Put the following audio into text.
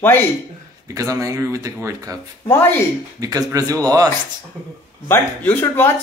Why? Because I'm angry with the World Cup. Why? Because Brazil lost. But you should watch.